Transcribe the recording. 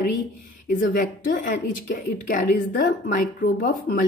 Is a vector and it carries the microbe of malaria.